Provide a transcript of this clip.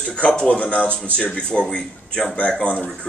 A couple of announcements here before we jump back on the recruiting.